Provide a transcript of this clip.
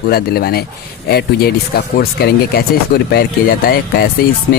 पूरा दिलवाने A to Z इसका कोर्स करेंगे, कैसे इसको रिपेयर किया जाता है, कैसे इसमें।